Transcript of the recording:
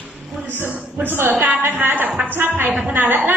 คุณเสมอกันนะคะ จากพรรคชาติไทยพัฒนาและ